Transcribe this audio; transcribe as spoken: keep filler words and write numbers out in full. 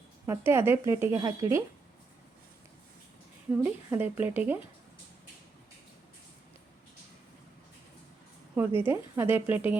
ಮತ್ತು ಅದೇ ಪ್ಲೇಟಿಗೆ ಹಾಕಿಡಿ. ನೋಡಿ, ಅದೇ ಪ್ಲೇಟಿಗೆ ಹುರಿದಿದೆ. ಅದೇ ಪ್ಲೇಟಿಗೆ.